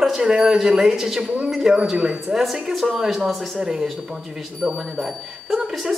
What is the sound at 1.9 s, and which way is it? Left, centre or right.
Speech, centre.